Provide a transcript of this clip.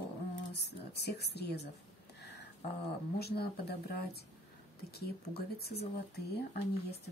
всех срезов. Можно подобрать такие пуговицы золотые, они есть.